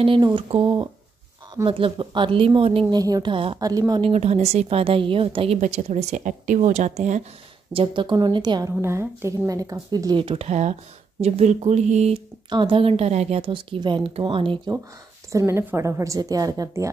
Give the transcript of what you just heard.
मैंने नूर को मतलब अर्ली मॉर्निंग नहीं उठाया। अर्ली मॉर्निंग उठाने से फ़ायदा ये होता है कि बच्चे थोड़े से एक्टिव हो जाते हैं जब तक उन्होंने तैयार होना है। लेकिन मैंने काफ़ी लेट उठाया, जब बिल्कुल ही आधा घंटा रह गया था उसकी वैन को आने को, तो फिर मैंने फटाफट से तैयार कर दिया।